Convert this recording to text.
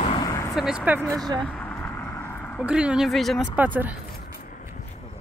Chcę mieć pewność, że Ugryniu nie wyjdzie na spacer.